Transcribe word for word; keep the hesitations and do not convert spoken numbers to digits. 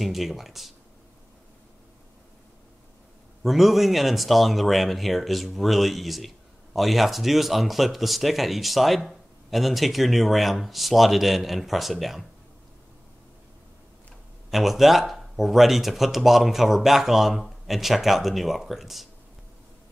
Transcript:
Gigabytes. Removing and installing the RAM in here is really easy. All you have to do is unclip the stick at each side, and then take your new RAM, slot it in, and press it down. And with that, we're ready to put the bottom cover back on and check out the new upgrades.